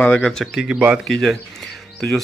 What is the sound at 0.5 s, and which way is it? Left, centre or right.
Speech, centre.